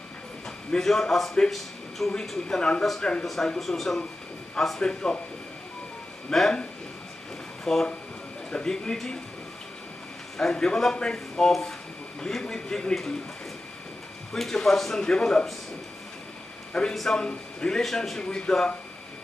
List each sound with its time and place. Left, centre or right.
0.7 s speech: centre
2.4 s speech: centre
3.5 s speech: centre
6.3 s speech: centre
7.6 s speech: centre
10.3 s speech: centre
14.3 s speech: centre
16.7 s speech: centre
18.2 s speech: centre